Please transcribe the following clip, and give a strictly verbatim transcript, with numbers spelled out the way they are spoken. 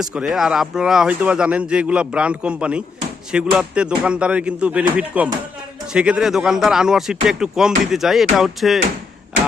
করে। আর আপনারা হয়তোবা জানেন যে এগুলা ব্র্যান্ড কোম্পানি, সেগুলাতে দোকানদারের কিন্তু বেনিফিট কম। সেক্ষেত্রে দোকানদার আনোয়ার সিডটা একটু কম দিতে চায়। এটা হচ্ছে।